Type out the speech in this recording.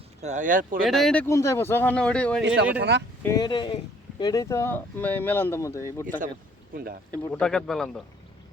এরপরে এটা কোন জায়গায় বসো ওখানে? ওটা ইসলাম থানা? এটাই তো মেলান্দার মধ্যে এই ভুট্টা ক্ষেত। কোনটা? এই ভুট্টা ভুট্টা ক্ষেত মেলান্দহ।